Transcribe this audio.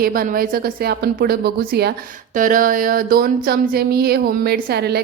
हे बनवायचं कसे आपण पुढे बघूच या. तर 2 चमचे मी हे होममेड सॅरेलॅक.